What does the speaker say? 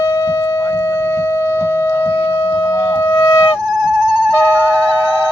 পুষ্পাঞ্জলি গঙ্গায় নমো নমঃ।